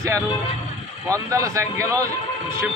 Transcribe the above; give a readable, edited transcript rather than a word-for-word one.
చేశారు. వందల సంఖ్యలో.